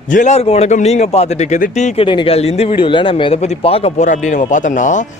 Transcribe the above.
எல்லாருக்கும் வணக்கம். நீங்கள் பார்த்துட்டு இருக்கிறது டீ கடைகள். இந்த வீடியோவில் நம்ம எதை பற்றி பார்க்க போகிறோம் அப்படின்னு நம்ம பார்த்தோம்னா,